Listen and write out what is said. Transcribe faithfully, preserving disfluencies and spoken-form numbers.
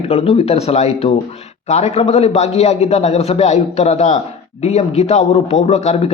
ಗಳನ್ನು ವಿತರಿಸಲಾಯಿತು. ಕಾರ್ಯಕ್ರಮದಲ್ಲಿ ಭಾಗಿಯಾಗಿದ್ದ ನಗರಸಭೆ ಆಯುಕ್ತರಾದ ಡಿಎಂ ಗೀತಾ ಅವರು ಪೌರ ಕಾರ್ಮಿಕ.